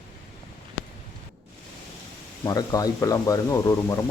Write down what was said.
மர காய்ப்பெல்லாம் பாருங்கள், ஒரு ஒரு மரமும்.